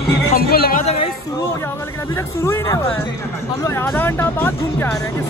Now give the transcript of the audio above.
हमको लगा था गाइस शुरू हो गया होगा, लेकिन अभी तक शुरू ही नहीं हुआ है। हम लोग आधा घंटा बाद घूम के आ रहे हैं कि।